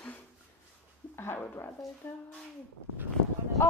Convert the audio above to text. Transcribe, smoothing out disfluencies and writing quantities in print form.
I would rather die.